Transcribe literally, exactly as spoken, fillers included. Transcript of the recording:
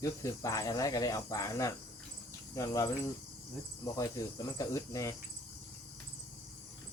ยุดถือปลาอะไรก็ได้เอาปลาอันนั้น ย้อนว่ามัน บ่ค่อยถือแต่มันก็อึดแน่